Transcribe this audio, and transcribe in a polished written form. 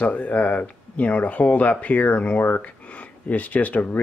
You know, to hold up here and work. It's just a